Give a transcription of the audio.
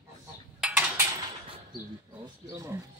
So sieht's aus wie immer.